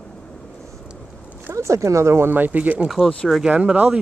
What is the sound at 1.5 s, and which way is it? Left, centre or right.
Speech, right.